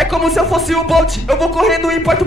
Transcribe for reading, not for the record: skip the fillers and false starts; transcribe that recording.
É como se eu fosse o Bolt, eu vou correndo, não importa.